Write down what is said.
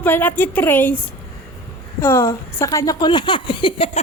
At i-trace. Oh, sa kanya kulay.